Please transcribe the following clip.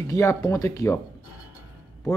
Seguir a ponta aqui, ó. Por